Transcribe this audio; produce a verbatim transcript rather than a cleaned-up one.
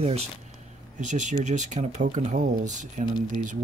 There's, it's just you're just kind of poking holes in these.